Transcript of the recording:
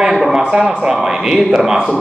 Yang bermasalah selama ini termasuk.